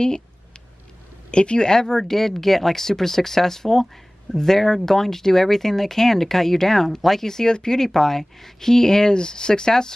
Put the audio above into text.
If you ever did get like super successful, they're going to do everything they can to cut you down. Like you see with PewDiePie. He is successful.